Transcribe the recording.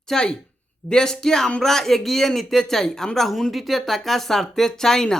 চাই। দেশকে আমরা এগিয়ে নিতে চাই, আমরা হুন্ডিতে টাকা ছাড়তে চাই না।